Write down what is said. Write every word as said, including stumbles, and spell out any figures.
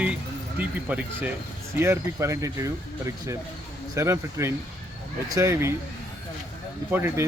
T B ಪರೀಕ್ಷೆ, C R P qualitative ಪರೀಕ್ಷೆ, serum ferritin, H I V, hepatitis.